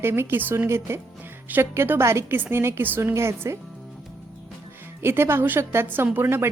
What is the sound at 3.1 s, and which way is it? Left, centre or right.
Speech, right.